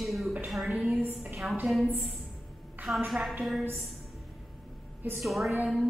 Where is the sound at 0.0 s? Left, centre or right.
Centre.